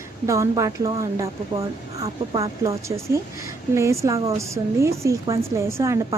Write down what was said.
Down పార్ట్లో and up పార్ట్లో వచ్చేసి లేస్ లాగా వస్తుంది, sequence Lay's and.